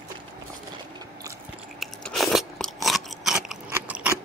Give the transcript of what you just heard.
(no speech)